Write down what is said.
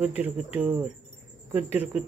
Kutur kutur. Kutur kutur.